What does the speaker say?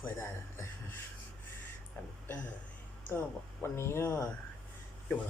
ช่วยได้นะ ก็วันนี้ก็ อยู่